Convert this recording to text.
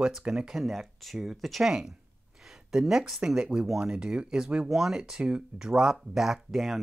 What's going to connect to the chain. The next thing that we want to do is we want it to drop back down.